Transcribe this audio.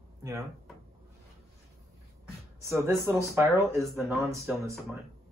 You know? So this little spiral is the non-stillness of mind.